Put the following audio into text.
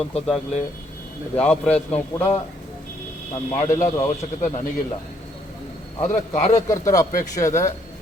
ಅಂಥದ್ದಾಗಲಿ, ಅದು ಯಾವ ಪ್ರಯತ್ನವೂ ಕೂಡ ನಾನು ಮಾಡಿಲ್ಲ, ಅದರ ಅವಶ್ಯಕತೆ ನನಗಿಲ್ಲ. ಆದರೆ ಕಾರ್ಯಕರ್ತರ ಅಪೇಕ್ಷೆ ಇದೆ.